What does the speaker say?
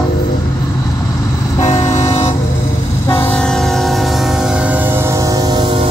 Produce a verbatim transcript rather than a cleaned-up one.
(no speech)